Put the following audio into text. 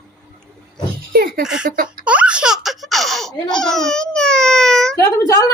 এই নাও, জল নাও। তুমি জল।